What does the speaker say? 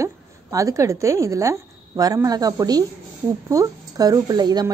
அதுக்கடுத்து இதில் வரமிளகாய் பொடி, உப்பு, கருவேப்பிலை இதை.